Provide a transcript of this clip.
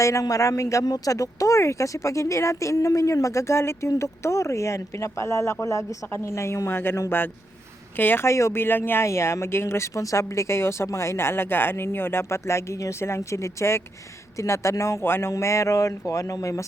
Tayo ng maraming gamot sa doktor. Kasi pag hindi natin inumin yun, magagalit yung doktor. Yan, pinapaalala ko lagi sa kanila yung mga ganong bagay. Kaya kayo bilang yaya, maging responsable kayo sa mga inaalagaan ninyo. Dapat lagi nyo silang chine-check, tinatanong kung anong meron, kung anong may